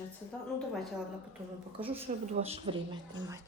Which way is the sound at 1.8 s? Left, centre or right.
Centre.